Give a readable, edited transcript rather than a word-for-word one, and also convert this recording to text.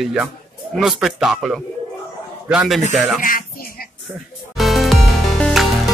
Uno spettacolo. Grande Michela. Grazie.